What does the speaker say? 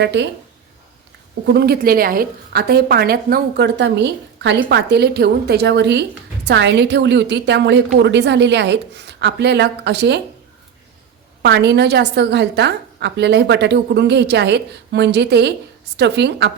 बटाटे उकडून घेतलेले आहेत. आता हे पाण्यात न उकडता मी खाली पातेले ठेवून त्याच्यावरही चाळणी ठेवली होती, त्यामुळे हे कोरडे झालेले आहेत. आपल्याला असे पाणी न जास्त घालता आपल्याला हे बटाटे उकडून घ्यायचे आहेत, म्हणजे ते स्टफिंग.